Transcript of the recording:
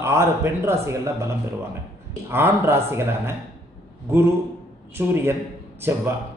6 பெண் ராசிகளில் பலம் பெறுவாங்க. ஆண் ராசிகளான குரு, சூரியன், செவ்வாய்.